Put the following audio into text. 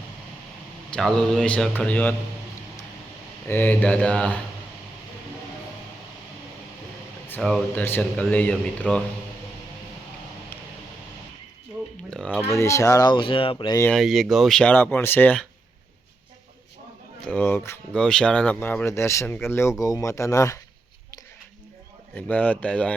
ચાલુ જ હોય છે અખંડ જ્યોત. એ દાદા, સૌ દર્શન કરી લેજો મિત્રો. આ બધી શાળાઓ છે. આપણે અહીંયા જે ગૌશાળા પણ છે, તો ગૌશાળાના પણ આપણે દર્શન કરી લેવું ગૌ માતાના. બધા.